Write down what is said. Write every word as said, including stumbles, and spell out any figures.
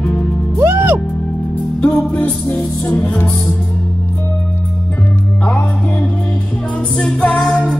Woo! Du bist nicht zum Hassen, eigentlich ganz egal.